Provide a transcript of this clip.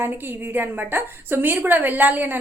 ఈ వీడియో అనమాట. సో మీరు కూడా వెళ్ళాలి అని.